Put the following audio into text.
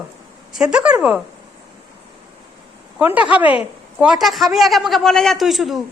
সেদ্ধ করবো? কোনটা খাবে? কটা খাবি আগে আমাকে বলে যা তুই শুধু।